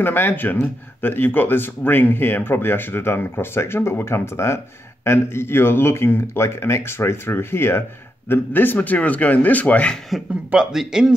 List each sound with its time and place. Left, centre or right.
0.0 s speech: left
10.5 s a man's voice: centre